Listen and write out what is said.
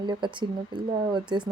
ఒక చిన్న పిల్ల వచ్చేసిన.